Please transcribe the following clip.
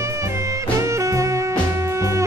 (no speech)